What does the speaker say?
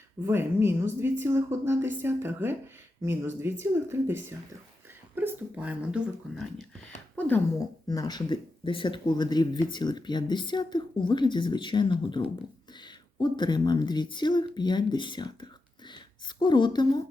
В мінус 2,1, Г мінус 2,3. Приступаємо до виконання. Подамо наш десятковий дріб 2,5 у вигляді звичайного дробу. Отримаємо 2,5. Скоротимо.